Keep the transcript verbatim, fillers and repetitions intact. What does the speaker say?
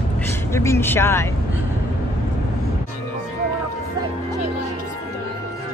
You're being shy.